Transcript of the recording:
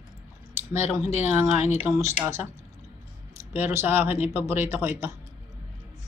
Merong hindi nangangain itong mustasa. Pero sa akin, ay paborito ko ito.